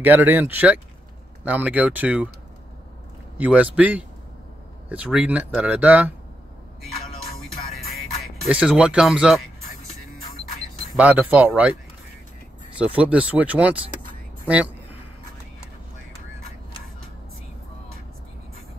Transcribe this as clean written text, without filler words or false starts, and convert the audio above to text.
Got it in, check. Now I'm going to go to USB. It's reading it, da da da da. This is what comes up by default, right? So flip this switch once. Man.